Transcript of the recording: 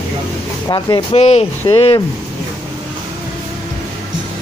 KTP, SIM.